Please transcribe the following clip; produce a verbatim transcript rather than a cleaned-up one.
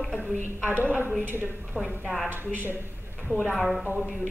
Agree. I don't agree to the point that we should pull down old buildings.